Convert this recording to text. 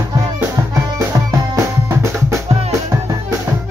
(no speech)